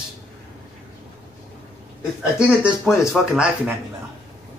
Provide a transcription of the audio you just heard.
I think at this point it's fucking laughing at me now.